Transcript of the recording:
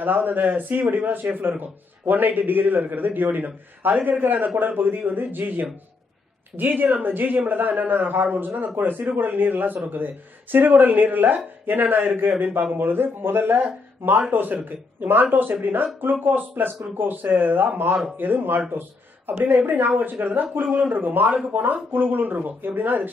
அதாவது அந்த சி வடிவ ஷேப்ல இருக்கும், 180 டிகிரியில் இருக்கிறது டியோடினம். அதுக்கு இருக்கிற அந்த குடல் பகுதி வந்து ஜிஜிஎம். ஜிஜிஎம்ல தான் என்னென்ன ஹார்மோன்ஸ்னா அந்த சிறுகுடல் நீர்லாம் சுரக்குது. சிறுகுடல் நீர்ல என்னென்ன இருக்கு அப்படின்னு பார்க்கும்பொழுது முதல்ல மால்டோஸ் இருக்கு. மால்டோஸ் எப்படின்னா glucose plus glucose தான் மாறும். எது மால்டோஸ் அப்படின்னா எப்படி ஞாபகம் வச்சுக்கிறதுனா குளுகுளுன்னு இருக்கும். மாலுக்கு போனா குளுகுளுன்னு இருக்கும். எப்படின்னா.